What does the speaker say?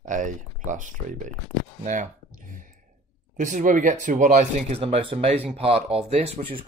A plus 3b. Now, this is where we get to what I think is the most amazing part of this, which is